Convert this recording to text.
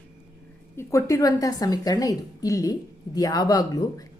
ಈ ಕೊಟ್ಟಿರುವಂತಹ ಸಮೀಕರಣ ಇದು. ಇಲ್ಲಿ ಇದು ಯಾವಾಗಲೂ.